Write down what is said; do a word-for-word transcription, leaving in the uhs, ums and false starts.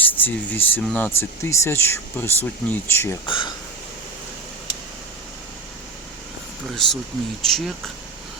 двісті вісімнадцять тисяч, присутній чек. Присутній чек.